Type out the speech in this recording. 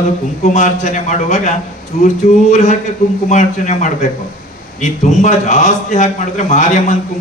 ಕುಂಕುಮಾರ್ಚನೆ ಮಾಡುವಾಗ ಚೂರ್ ಚೂರ್ ಹಾಕಿ ಕುಂಕುಮಾರ್ಚನೆ ಮಾಡಬೇಕು. ನೀ ತುಂಬಾ ಜಾಸ್ತಿ ಹಾಕಿ ಮಾಡಿದ್ರೆ ಮಾರಿಯಮ್ಮನ.